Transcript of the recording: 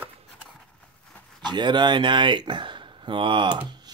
Jedi Knight. Ah.